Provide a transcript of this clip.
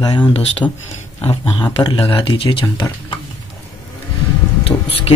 लगाया हूँ दोस्तों, आप वहाँ पर लगा दीजिए जंपर। तो उसके